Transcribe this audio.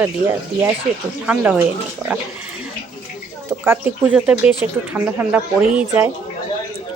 দিয়ে দিয়ে আসি, একটু ঠান্ডা হয়ে নিই ওরা। তো কার্তিক পুজোতে বেশ একটু ঠান্ডা ঠান্ডা পড়েই যায়।